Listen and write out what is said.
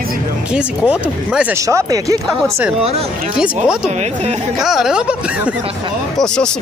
15 conto? Mas é shopping aqui? O que tá acontecendo? 15 conto? Caramba! Pô, sou